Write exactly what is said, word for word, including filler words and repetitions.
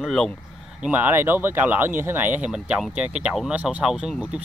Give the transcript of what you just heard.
Nó lùn. Nhưng mà ở đây đối với cao lở như thế này thì mình trồng cho cái chậu nó sâu sâu xuống một chút.